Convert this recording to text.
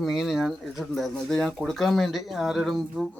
മീൻ ഞാൻ ഇട്ടിട്ടുണ്ടായിരുന്നു. ഇത് ഞാൻ കൊടുക്കാൻ വേണ്ടി ആരോടും.